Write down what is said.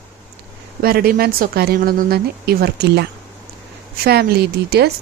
വേറെ ഡിമാൻഡ്സോ കാര്യങ്ങളൊന്നും തന്നെ ഇവർക്കില്ല. Family details.